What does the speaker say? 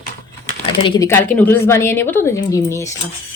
এটা রেখে দিই, কালকে নুডলস বানিয়ে নেবো তো, ডিম নিয়ে এসলাম।